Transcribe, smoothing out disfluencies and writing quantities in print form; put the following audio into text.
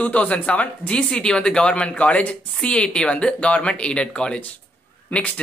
2007. GCD வந்து government college, CID வந்து government aided college. Next.